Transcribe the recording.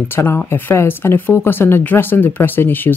Internal affairs and a focus on addressing the pressing issues.